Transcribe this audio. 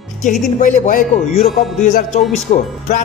केही दिन पहिले भएको युरोकप 2024 को।